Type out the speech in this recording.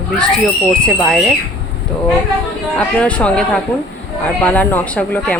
বৃষ্টিও পড়ছে বাইরে, তো আপনারা সঙ্গে থাকুন। আর বালার নকশাগুলো কেমন।